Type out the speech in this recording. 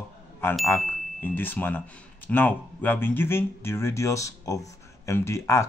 an arc in this manner. Now we have been given the radius of the arc.